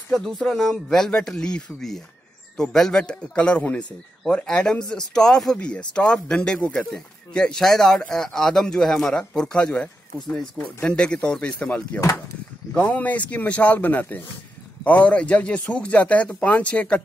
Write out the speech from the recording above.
इसका दूसरा नाम वेलवेट लीफ भी है, तो वेलवेट कलर होने से। और एडम्स स्टाफ भी है, स्टाफ डंडे को कहते हैं कि शायद आदम जो है हमारा पुरखा जो है उसने इसको डंडे के तौर पे इस्तेमाल किया होगा। गांव में इसकी मशाल बनाते हैं और जब ये सूख जाता है तो 5-6 कट्टे।